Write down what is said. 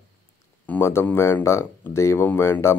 മതം വേണ്ട, ദൈവം വേണ്ട.